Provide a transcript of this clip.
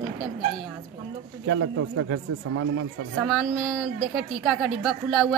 गए हैं हॉस्पिटल। क्या लगता है उसका घर से सामान वामान सब है? सामान में देखे टीका का डिब्बा खुला हुआ।